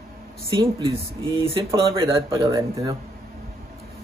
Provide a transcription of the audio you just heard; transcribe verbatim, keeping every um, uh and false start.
Simples e sempre falando a verdade pra galera, entendeu?